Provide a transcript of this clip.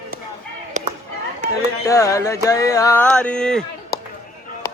Vitthal Jai Hari.